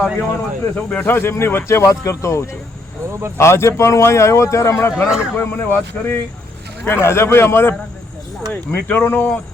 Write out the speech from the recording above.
આગેવાનો અત્રે સૌ બેઠા છે, એમની વચ્ચે વાત કરતો હોઉં છું. આજે પણ હું અહીં આવ્યો ત્યારે હમણાં ઘણા લોકોએ મને વાત કરી કે રાજાભાઈ, અમારે મીટરોનો